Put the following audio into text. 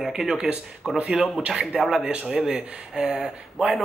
Aquello que es conocido, mucha gente habla de eso, bueno,